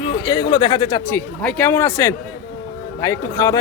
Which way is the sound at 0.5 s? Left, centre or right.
Centre.